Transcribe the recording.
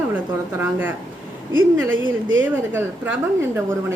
அவளை துரத்துறாங்க. இந்நிலையில் தேவர்கள் பிரபன் என்ற ஒருவனை